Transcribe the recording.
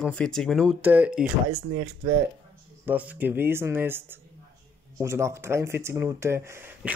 44 Minuten, ich weiß nicht, wer das gewesen ist. Oder nach 43 Minuten. Ich